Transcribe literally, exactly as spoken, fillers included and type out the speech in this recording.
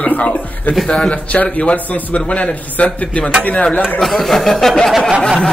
Relajado. Estas, las Shark igual son súper buenas, energizantes, te mantienen hablando todo el rato.